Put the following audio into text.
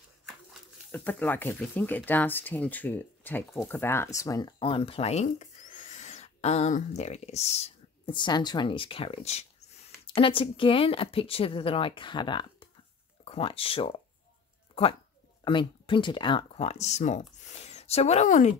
But like everything, it does tend to take walkabouts when I'm playing. There it is. It's Santa and his carriage. And it's again a picture that I cut up quite short. Printed out quite small. So what I want to